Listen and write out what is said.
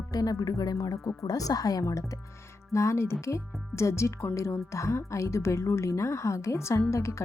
ಹೊಟ್ಟೆನ ಬಿಡುಗಡೆ ಮಾಡೋಕ್ಕೂ ಕೂಡ ಸಹಾಯ ಮಾಡುತ್ತೆ. ನಾನು ಇದಕ್ಕೆ ಜಜ್ಜಿಟ್ಕೊಂಡಿರುವಂತಹ 5 ಬೆಳ್ಳುಳ್ಳಿನ ಹಾಗೆ ಸಣ್ಣದಾಗಿ.